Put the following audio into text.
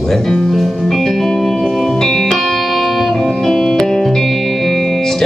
Wet.